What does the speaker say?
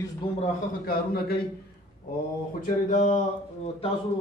دومره ښه ښه کارونه کوي، او خو چېرې دا تاسو.